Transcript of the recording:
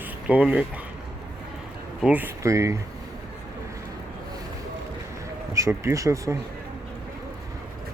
Столик пустий. А що пишеться?